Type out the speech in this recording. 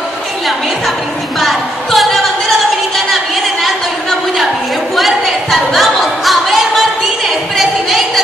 En la mesa principal, con la bandera dominicana bien en alto y una bulla bien fuerte, saludamos a Abel Martínez, presidente.